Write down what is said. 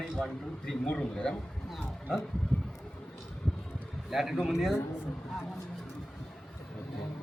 1, 2, 3, మూడు రూములు కదా? లాట్రిన్ రూమ్ ఉంది కదా? ఓకే.